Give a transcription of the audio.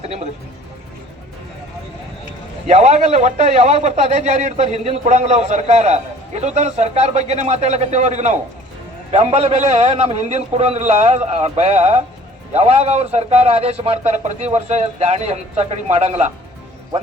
ನಿಮ್ದು ಯಾವಾಗಲ್ಲ ಒಟ್ಟ ಯಾವಾಗ ಬರ್ತಾ ಅದೇ ಜಾರಿ ಇಡ್ತಾರೆ, ಹಿಂದಿನ ಕೊಡಂಗಿಲ್ಲ ಅವ್ರ ಸರ್ಕಾರ. ಇಟ್ಟು ತನ ಸರ್ಕಾರ ಬಗ್ಗೆನೇ ಮಾತಾಡ್ಲಕತ್ತೇವ ಅವ್ರಿಗೆ ನಾವು. ಬೆಂಬಲ ಬೆಲೆ ನಮ್ ಹಿಂದಿನ ಕೊಡು ಅಂದ್ರಿಲ್ಲ ಭಯ. ಯಾವಾಗ ಅವ್ರ ಸರ್ಕಾರ ಆದೇಶ ಮಾಡ್ತಾರೆ, ಪ್ರತಿ ವರ್ಷ ದಾಣಿ ಹೆಚ್ಚ ಕಡಿಮೆ ಮಾಡಂಗಿಲ್ಲ.